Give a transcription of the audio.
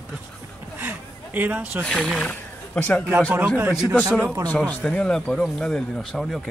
Era sostener O sea, que los la poronga del dinosaurio jovencitos solo porongón. Sostenían la poronga del dinosaurio que